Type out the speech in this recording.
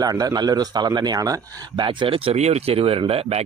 ഉണ്ട്. നല്ലൊരു സ്ഥലം തന്നെയാണ്. ബാക്ക് സൈഡ് ചെറിയൊരു ചെരുവ് വരുന്നുണ്ട്. ബാക്ക്